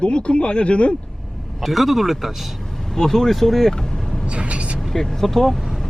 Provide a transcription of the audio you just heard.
너무 큰 거 아니야 쟤는? 제가 더 놀랬다 씨. 어, sorry, sorry. 오케이, 소토?